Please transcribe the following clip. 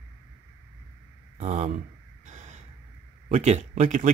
Look at.